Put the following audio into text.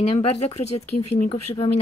Bardzo króciutkim filmiku przypominam.